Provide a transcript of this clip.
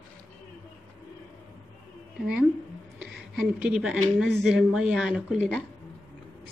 تمام. هنبتدي بقى ننزل المية على كل ده.